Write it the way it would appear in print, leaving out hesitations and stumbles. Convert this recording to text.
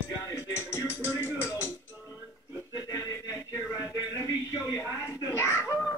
Johnny said, well, you're pretty good, old son, but sit down in that chair right there and let me show you how it's done.